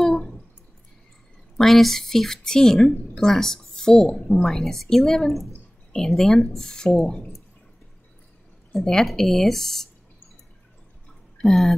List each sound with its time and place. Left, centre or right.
0.0 s a sound: centre
1.6 s a woman's voice: centre
4.5 s a woman's voice: centre
7.1 s speech: centre
8.7 s a woman's voice: centre
11.4 s speech: centre